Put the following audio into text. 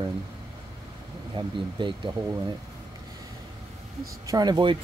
And haven't been baked a hole in it. Just trying to avoid